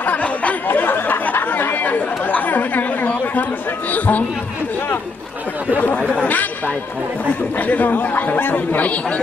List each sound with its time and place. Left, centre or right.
0.0 s chatter: left
0.7 s chatter: left
3.9 s speech: left
5.9 s chatter: left
7.5 s speech: left